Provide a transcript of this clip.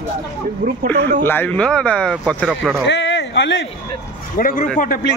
Group photo ଗୋଟେ। Live ନୁହଁ, ଏଟା ପଛରେ ଅପଲୋଡ଼ ହବ। ଏ ଅଲିଫ, ଗୋଟେ group photo please.